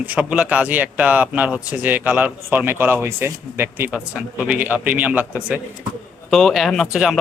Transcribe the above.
সবগুলা কাজই একটা আপনার হচ্ছে যে কালার ফর্মে করা হয়েছে, দেখতেই পাচ্ছেন খুবই প্রিমিয়াম লাগতেছে। তো এখন হচ্ছে যে আমরা।